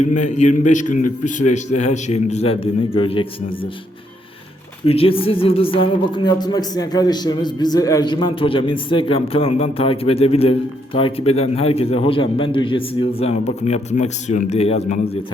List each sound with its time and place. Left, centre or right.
0.0 s a man's voice: left
4.9 s speech: left